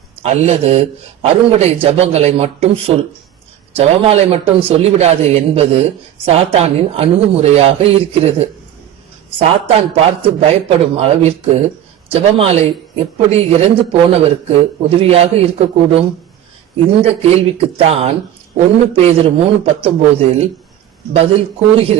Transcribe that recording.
அல்லது அருங்கொடை ஜபங்களை மட்டும் சொல், ஜபமாலை மட்டும் சொல்லிவிடாதே என்பது சாத்தானின் அணுகுமுறையாக இருக்கிறது. சாத்தான் பார்த்து பயப்படும் அளவிற்கு ஜபமாலை எப்படி இறந்து போனவருக்கு உதவியாக இருக்கக்கூடும்? இந்த கேள்விக்குத்தான் 1 பேதுரு 3:19 பதில் கூறுகிறது.